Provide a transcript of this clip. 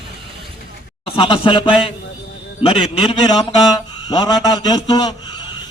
సమస్యలపై మరి నిర్విరామంగా పోరాటాలు చేస్తూ.